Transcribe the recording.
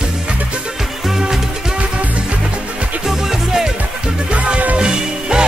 ¿Y cómo dice? ¿Cómo?